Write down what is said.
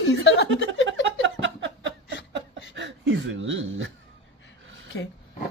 이상한데? He's like, "Ugh." Okay.